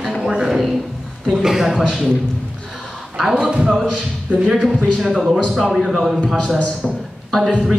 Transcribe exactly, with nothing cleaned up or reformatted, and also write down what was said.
And orderly? Thank you for that question. I will approach the near completion of the Lower Sproul redevelopment process under three.